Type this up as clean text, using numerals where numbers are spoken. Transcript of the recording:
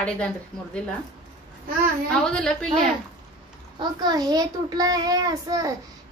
ಮಾಡಿದನ್ರಿ, ಮುರ್ದಿಲ್ಲ. ಹೌದಲ್ಲ ಪಿಲ್ಯ? अक हे तुटलं, हे असं.